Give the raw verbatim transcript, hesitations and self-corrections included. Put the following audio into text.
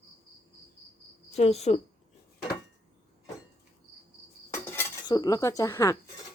จนสุด สุดแล้วก็จะหัก